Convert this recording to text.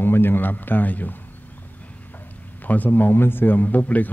มันยังรับได้อยู่ พอสมองมันเสื่อมปุ๊บเลย